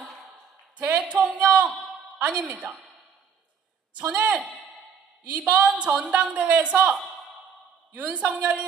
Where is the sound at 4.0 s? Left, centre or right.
Centre.